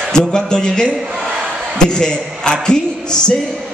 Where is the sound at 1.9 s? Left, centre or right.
Centre.